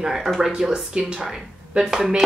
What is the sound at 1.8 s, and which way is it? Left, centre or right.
Speech, centre.